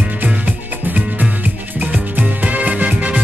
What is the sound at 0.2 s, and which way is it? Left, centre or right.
Music, right.